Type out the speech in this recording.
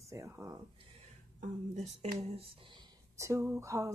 Stay at home. This is two calls.